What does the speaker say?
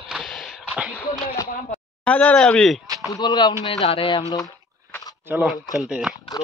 कहाँ जा रहे हैं अभी? फुटबॉल ग्राउंड में जा रहे हैं हम लोग। चलो चलते हैं।